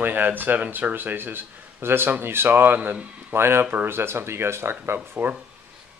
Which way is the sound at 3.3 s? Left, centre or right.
Right.